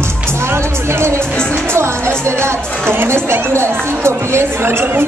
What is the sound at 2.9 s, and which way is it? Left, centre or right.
Speech, right.